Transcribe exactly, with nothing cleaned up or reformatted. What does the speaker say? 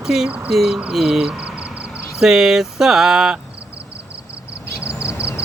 คิ เสสะ